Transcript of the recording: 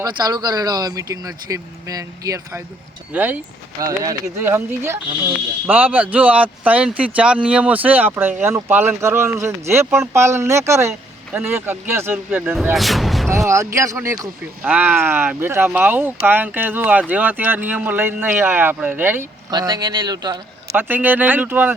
આપણે ચાલુ કરો હેડો હવે મીટિંગ નો છે મેં ગેર ફાયદો. જય મેં કીધું એ સમજી ગયા બરાબર. જો આ 3 થી 4 નિયમો છે, આપણે એનું પાલન કરવાનું છે. જે પણ પાલન ન કરે એને એક 1100 રૂપિયા દંડ રાખે. હા, 1101 રૂપિયો. હા બેટા માવું, કારણ કે જો આ જેવા તેવા નિયમો લઈને નહીં આયા આપણે. રેડી? પતંગ નહીં લૂંટવાના. પતંગે નહીં લૂંટવાના.